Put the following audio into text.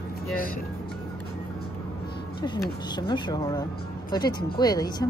Yeah. 这是什么时候的？哦，这挺贵的，1000。